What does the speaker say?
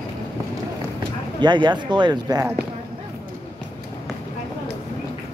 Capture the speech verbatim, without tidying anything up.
Yeah, the escalator's bad.